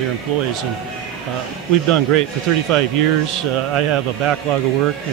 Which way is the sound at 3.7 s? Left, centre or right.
Right.